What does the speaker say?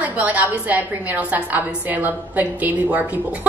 But like obviously I have premarital sex. Obviously I love like gay people are people.